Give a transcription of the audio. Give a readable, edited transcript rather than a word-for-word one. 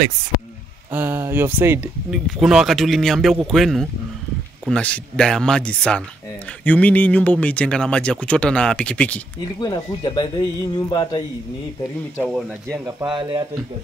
Alex, you have said kuna wakati uliniambia huku kwenu kuna shida ya maji sana. You mean hii nyumba umeijenga na maji ya kuchota na pikipiki? Ilikuwa inakuja, by the way, hii nyumba hata hii ni perimeter wall najenga pale, hata hii.